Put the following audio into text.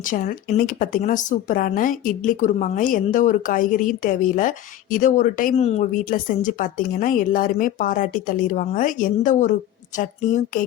Channel. இன்றைக்கி பார்த்தீங்கன்னா சூப்பரான இட்லி குருமாங்க. எந்த ஒரு காய்கறியும் தேவையில்லை. இதை ஒரு டைம் உங்கள் வீட்டில் செஞ்சு பார்த்தீங்கன்னா எல்லாருமே பாராட்டி தள்ளிடுவாங்க. எந்த ஒரு சட்னியும்.